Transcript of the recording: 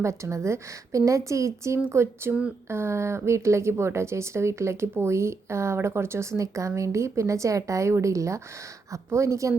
പറ്റണത്. പിന്നെ ചേച്ചിയും കൊച്ചും വീട്ടിലേക്ക് പോയിട്ടോ, ചേച്ചിയുടെ വീട്ടിലേക്ക് പോയി അവിടെ കുറച്ച് ദിവസം നിൽക്കാൻ വേണ്ടി. പിന്നെ ചേട്ടായി ഇവിടെ ഇല്ല. അപ്പോൾ എനിക്ക്.